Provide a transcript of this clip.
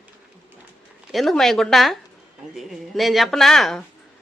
ఎందుకు మా ఈ గుడ్డ? నేను చెప్పనా?